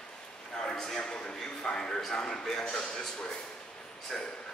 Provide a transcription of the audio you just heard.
Now an example of the viewfinder is I'm going to back up this way. Set.